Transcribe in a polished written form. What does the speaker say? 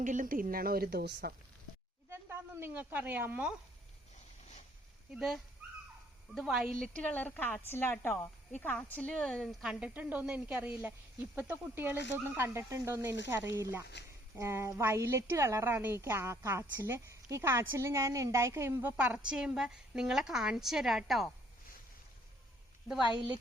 എങ്കിലും തിന്നണം ഒരു ദിവസം. ഇതെന്താന്ന് നിങ്ങൾക്കറിയാമോ? ഇത് വയലറ്റ് കളർ കാച്ചിലാട്ടോ. ഈ കാച്ചിൽ കണ്ടിട്ടുണ്ടോന്ന് എനിക്കറിയില്ല. ഇപ്പോഴത്തെ കുട്ടികൾ ഇതൊന്നും കണ്ടിട്ടുണ്ടോന്ന് എനിക്കറിയില്ല. വയലറ്റ് കളറാണ് ഈ കാച്ചിൽ. ഈ കാച്ചിൽ ഞാൻ ഉണ്ടായി കഴിയുമ്പോൾ പറിച്ച് കഴിയുമ്പോൾ നിങ്ങളെ കാണിച്ചു തരാം കേട്ടോ. ഇത് വയലറ്റ്.